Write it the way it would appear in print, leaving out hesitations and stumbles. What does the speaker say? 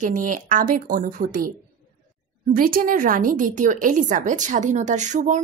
নিয়ে আবেগ অনুভূতি। ব্রিটেনের রানী দ্বিতীয় এলিজাবেথ স্বাধীনতার সুবর্ণ।